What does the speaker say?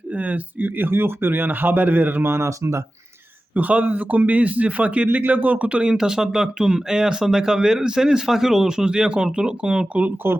Yuhbiru yani haber verir manasında. Yuhavvifukum bihi, sizi fakirlikle korkutur. İn tasaddaktum, eğer sadaka verirseniz fakir olursunuz diye korkutur.